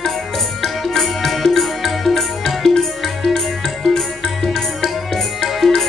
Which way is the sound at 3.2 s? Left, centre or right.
Centre.